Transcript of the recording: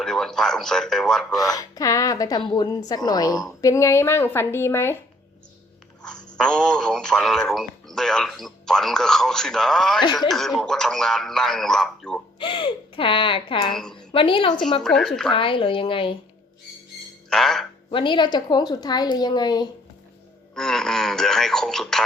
วันนี้วันพระสงสัยไปวัดวะ ค่ะ ไปทำบุญสักหน่อย เป็นไงมั่งฝันดีไหม โอ้ผมฝันอะไรผมได้ฝันกับเขาสินะกลางคืนผมก็ทำงานนั่งหลับอยู่ ค่ะค่ะ วันนี้เราจะมาโค้งสุดท้ายหรือยังไง ฮะ วันนี้เราจะโค้งสุดท้ายหรือยังไง เดี๋ยวให้โค้งสุดท้าย